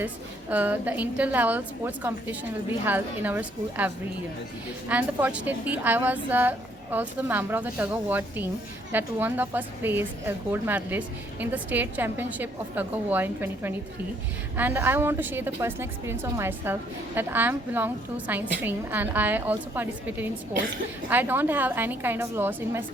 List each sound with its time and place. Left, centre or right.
0.5 s a woman's voice: centre